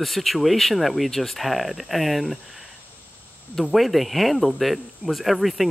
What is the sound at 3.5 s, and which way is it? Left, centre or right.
Speech, centre.